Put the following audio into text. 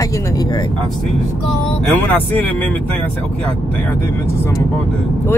You know you're right. I've seen it. Skull. And when I seen it, it made me think. I said, okay, I think I did mention something about that.